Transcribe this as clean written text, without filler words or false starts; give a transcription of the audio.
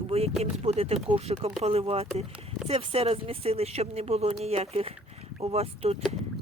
Бо якимсь будете ковшиком поливати. Це все розмісили, щоб не було ніяких у вас тут.